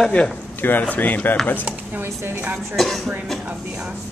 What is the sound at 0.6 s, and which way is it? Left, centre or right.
Speech, left.